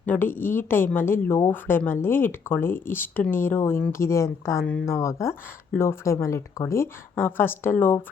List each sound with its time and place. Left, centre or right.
0.0 s a woman's voice: left